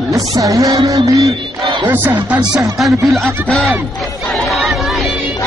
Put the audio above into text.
للصهيون وسحقا سحقا بالأقدام.